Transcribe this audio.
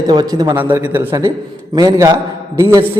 అయితే వచ్చింది మనందరికీ తెలుసండి. మెయిన్గా డిఎస్సి.